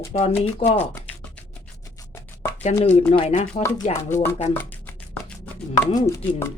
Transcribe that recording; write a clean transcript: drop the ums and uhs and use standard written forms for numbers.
ตอนนี้ก็ จะหนืดหน่อยนะ เพราะทุกอย่างรวมกัน กลิ่น